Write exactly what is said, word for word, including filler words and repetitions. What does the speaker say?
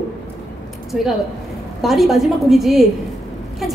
저희가 말이 마지막 곡이지. 한.